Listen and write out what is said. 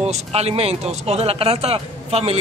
Alimentos o de la canasta familiar.